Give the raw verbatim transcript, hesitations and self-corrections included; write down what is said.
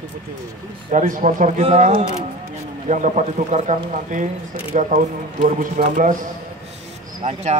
Dari sponsor kita yang dapat ditukarkan nanti sehingga tahun dua ribu sembilan belas. Lancar.